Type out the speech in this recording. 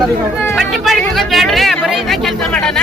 ಬಟ್ಟಿ ಪಾಡಿಗೆ ಹೋಗೋದ್ ಬ್ಯಾಡ್ರಿ, ಬರೀ ಇದ ಕೆಲಸ ಮಾಡೋಣ.